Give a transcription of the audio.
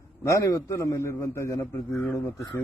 ನಾನಿವತ್ತು ನಮ್ಮಲ್ಲಿರುವಂತಹ ಜನಪ್ರತಿನಿಧಿಗಳು ಮತ್ತು.